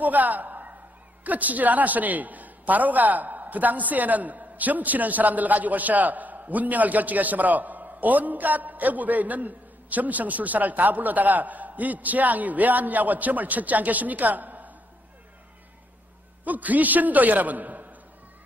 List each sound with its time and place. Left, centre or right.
0.0 s a sound: right
1.2 s a man's voice: right
16.4 s a man's voice: right